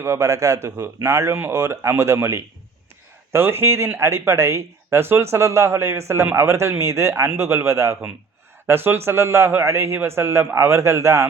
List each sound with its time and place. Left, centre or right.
0.0 s speech: right
8.6 s speech: right